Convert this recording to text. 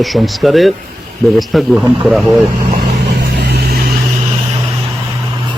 সংস্কারের ব্যবস্থা গ্রহণ করা হয়।